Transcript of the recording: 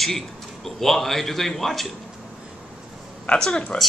Cheap, but why do they watch it? That's a good question.